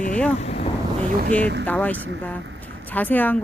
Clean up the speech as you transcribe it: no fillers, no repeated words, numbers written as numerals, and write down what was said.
예, 여기에 나와 있습니다. 자세한.